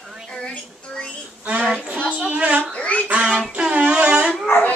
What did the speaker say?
Ready? 3. Ready for the last one? 3, 2, 1.